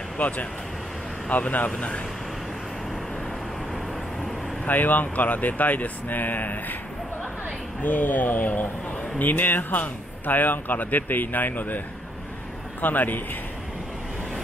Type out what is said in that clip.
ばあちゃん、危ない危ない。台湾から出たいですね。もう2年半台湾から出ていないので、かなり。